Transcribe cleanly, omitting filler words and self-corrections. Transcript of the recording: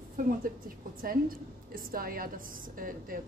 75% ist da ja der